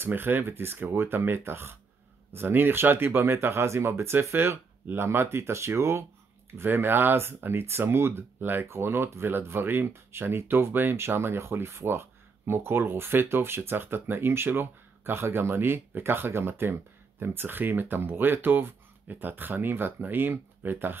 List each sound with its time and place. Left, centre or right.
0.0 s speech: right